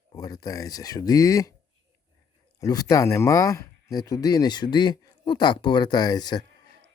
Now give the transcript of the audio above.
Повертається сюди. Люфта нема. Не туди, не сюди. Ну так, повертається.